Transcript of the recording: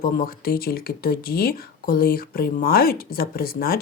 Допомогти тільки тоді, коли їх приймають за призначенням.